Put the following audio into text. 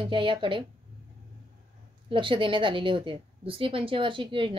याकडे लक्ष देण्यात आलेले होते. दुसरी पंचवार्षिक योजना.